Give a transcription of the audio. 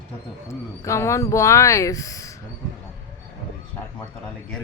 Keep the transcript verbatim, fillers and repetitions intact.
Come on boys. Start ಮಾಡ್ತಾರಲ್ಲ gear.